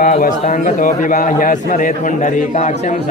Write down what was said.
अवस्थाङ्गतोऽपि वा यः स्मरेत् पुण्डरीकाक्षं।